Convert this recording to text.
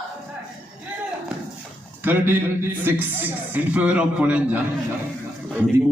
13-6 in favour of Polenja.